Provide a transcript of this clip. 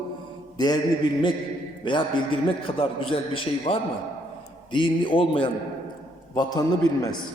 Değerini bilmek veya bildirmek kadar güzel bir şey var mı? Dini olmayan vatanını bilmez.